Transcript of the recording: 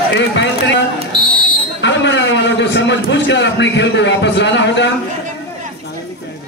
एक बेहतरीन अलमरा वालों को समझ बूझ कर अपने खेल को वापस लाना होगा।